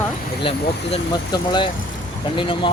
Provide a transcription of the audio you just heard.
એટલે ઓક્સિજન મસ્ત મળે, ઠંડીનો.